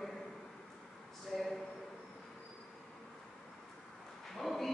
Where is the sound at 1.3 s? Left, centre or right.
Centre.